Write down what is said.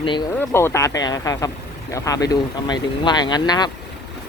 นี่เออโบตาแตกครับ เดี๋ยวพาไปดูทำไมถึงว่าอย่างนั้นนะครับ